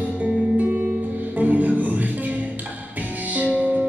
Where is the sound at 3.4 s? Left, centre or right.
Right.